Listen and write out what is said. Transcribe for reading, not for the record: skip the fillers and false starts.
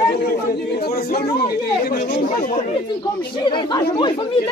Komshi dhe i thash ruaj fëmijët.